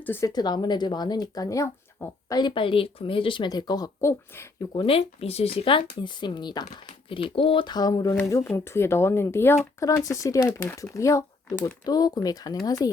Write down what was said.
두 세트 남은 애들 많으니까요. 빨리빨리 구매해주시면 될 것 같고 요거는 미술시간 인스입니다. 그리고 다음으로는 요 봉투에 넣었는데요. 크런치 시리얼 봉투고요. 요것도 구매 가능하세요.